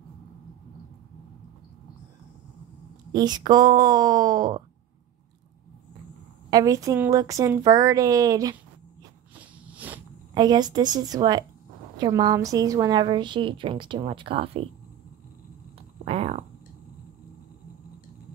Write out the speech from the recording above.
Let's go. Everything looks inverted. I guess this is what your mom sees whenever she drinks too much coffee. Wow.